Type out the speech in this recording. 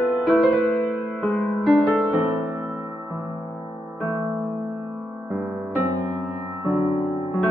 (no speech)